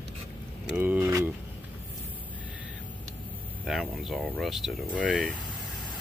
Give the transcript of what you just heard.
Ooh, that one's all rusted away.